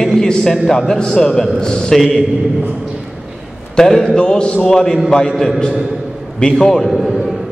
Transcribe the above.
He sent other servants, saying, "Tell those who are invited, behold,